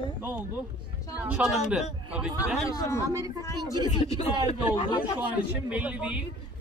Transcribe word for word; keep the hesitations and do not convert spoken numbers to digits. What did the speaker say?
Ne oldu? Çalındı tabii ki de. Nerede oldu? Şu an için belli değil.